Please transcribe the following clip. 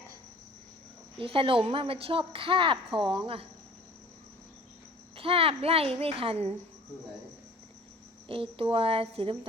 อีขนมอะมันชอบคาบของอะ คาบไล่ไม่ทัน ที่ไหน ไอตัวสีน้ำตาล